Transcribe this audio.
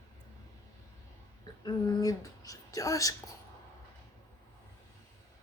Мені дуже тяжко.